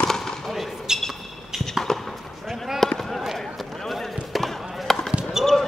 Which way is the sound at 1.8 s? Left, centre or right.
Centre.